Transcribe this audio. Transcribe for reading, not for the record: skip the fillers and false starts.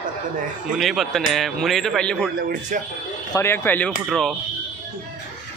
मुने पत्तन है, मुने तो पहले फुट, हर एक पहले में फुट रहा।